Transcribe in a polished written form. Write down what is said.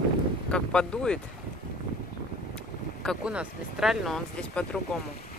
Как подует, как у нас мистраль, но он здесь по-другому.